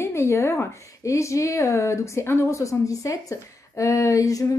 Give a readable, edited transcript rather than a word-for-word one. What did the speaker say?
Meilleurs. Et j'ai, donc c'est 1,77 €. Et je me